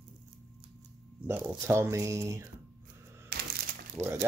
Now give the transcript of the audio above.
That will tell me where I got.